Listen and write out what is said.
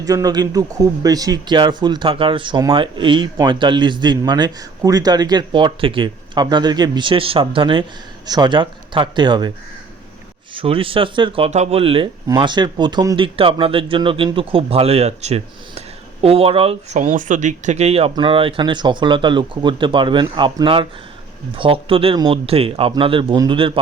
জন্য কিন্তু খুব বেশি কেয়ারফুল থাকার সময় এই 45 দিন, মানে 20 তারিখের পর থেকে আপনাদেরকে বিশেষ সাবধানে সজাগ থাকতে হবে। শরীর স্বাস্থ্যের কথা বললে মাসের প্রথম দিকটা আপনাদের জন্য কিন্তু খুব ভালো যাচ্ছে। ওভারঅল সমস্ত দিক থেকেই আপনারা এখানে সফলতা লক্ষ্য করতে পারবেন। আপনার ভক্তদের মধ্যে, আপনাদের বন্ধুদের।